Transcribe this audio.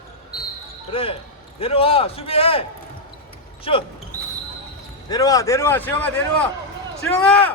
그래, 내려와, 수비해. 슛. 내려와, 내려와, 지영아, 내려와. 지영아!